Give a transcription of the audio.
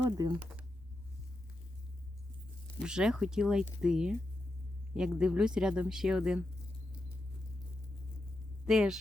Один. Вже хотіла йти, як дивлюсь, рядом ще один. Теж.